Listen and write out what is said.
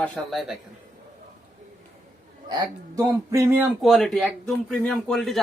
মাশাআল্লাহ, দেখেন একদম প্রিমিয়াম কোয়ালিটি, একদম প্রিমিয়াম কোয়ালিটি।